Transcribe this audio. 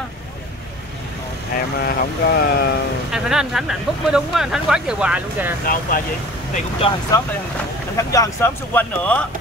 Em không có. Em phải nói anh Khánh hạnh phúc mới đúng á, anh Khánh quá trời hoài luôn kìa. Đâu mà gì? Này cũng cho hàng xóm đây, anh Khánh cho hàng xóm xung quanh nữa.